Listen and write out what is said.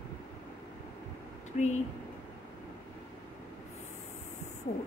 3, 4.